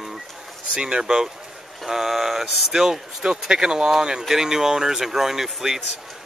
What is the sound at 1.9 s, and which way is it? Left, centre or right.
Speech, centre.